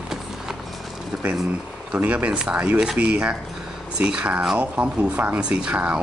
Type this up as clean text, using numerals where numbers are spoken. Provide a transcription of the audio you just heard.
จะเป็นตัวนี้ก็เป็นสาย USB ฮะ สีขาวพร้อมหูฟังสีขาว